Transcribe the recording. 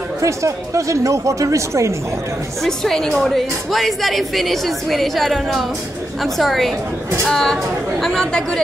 Krista doesn't know what a restraining order is. Restraining order is. What is that in Finnish and Swedish? I don't know. I'm sorry. I'm not that good at.